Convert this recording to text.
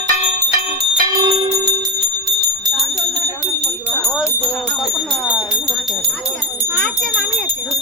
ওই তখন ই করতে হবে। আছে, মামি আছে।